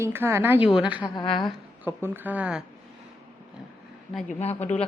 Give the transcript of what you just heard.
ริงค่ะ น่าอยู่นะคะ ขอบคุณค่ะ น่าอยู่มากมาดู